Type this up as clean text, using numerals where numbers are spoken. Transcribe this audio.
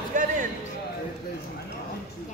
Get in.